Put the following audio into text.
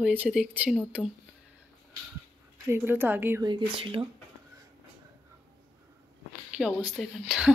হয়েছে দেখছি নতুন, এগুলো তো আগেই হয়ে গেছিল। কি অবস্থা এখানটা।